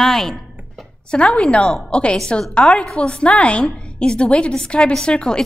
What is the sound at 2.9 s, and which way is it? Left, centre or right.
A woman's voice, left.